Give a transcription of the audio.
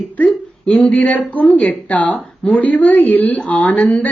இந்திரர்க்கும் எட்டா முடிவு இல் ஆனந்த.